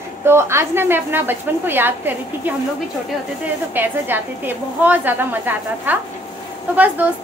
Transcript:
तो आज ना मैं अपना बचपन को याद कर रही थी कि हम लोग भी छोटे होते थे तो कैसे जाते थे, बहुत ज़्यादा मज़ा आता था। तो बस दोस्तों।